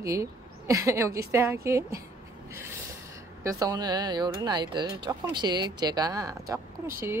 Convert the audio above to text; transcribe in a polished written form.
여기 새아기. 그래서 오늘 요런 아이들 조금씩 제가 조금씩.